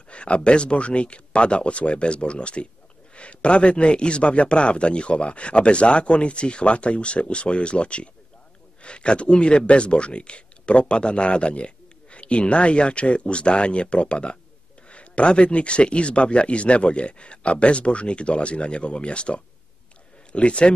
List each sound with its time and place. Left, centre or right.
0.1 s speech: left